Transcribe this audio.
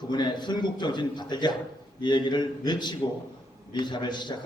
그분의 순국정신 받들자 이 얘기를 외치고 미사를 시작.